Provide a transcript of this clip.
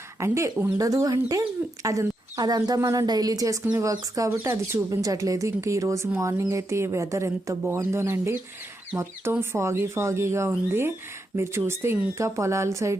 అంటే ఉండదు అంటే అదంతా మనం డైలీ చేసుకునే వర్క్స్ కాబట్టి అది చూపించట్లేదు. ఇంకా ఈరోజు మార్నింగ్ అయితే వెదర్ ఎంత బాగుందోనండి, మొత్తం ఫాగీ ఫాగీగా ఉంది. మీరు చూస్తే ఇంకా పొలాల సైడ్.